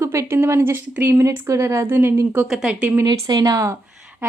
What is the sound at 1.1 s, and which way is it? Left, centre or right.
Speech, right.